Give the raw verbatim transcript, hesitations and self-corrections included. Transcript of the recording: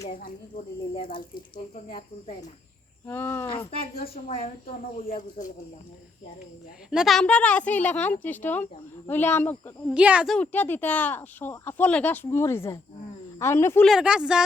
পানি করে লইলে বালতি তুলতো আর তুলতাই না। ও। আস্তা গিয়ে সময় আমি তো বইয়া গোসল করলাম চেয়ারে বইয়া। না তা আমরা আছে ইলাখান সিস্টেম হইলে গিয়া যে উঠিয়া দিতা ফলের গাছ মরি যায়, আর এমনি ফুলের গাছ যা।